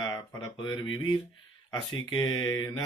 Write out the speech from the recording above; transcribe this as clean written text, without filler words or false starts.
para poder vivir. Así que nada.